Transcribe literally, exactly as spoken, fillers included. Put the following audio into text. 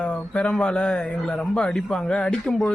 பெரம்பால் எங்களை ரொம்ப அடிப்பாங்க. அடிக்கும்பொழுது.